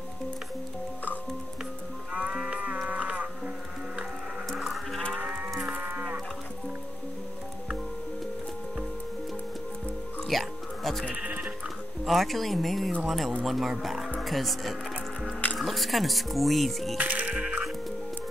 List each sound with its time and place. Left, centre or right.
2.1 s sheep: right
2.6 s moo: right
4.5 s sheep: centre
5.1 s livestock: right
5.8 s moo: right
10.2 s music: centre
12.1 s speech: centre
17.0 s music: right
17.3 s music: right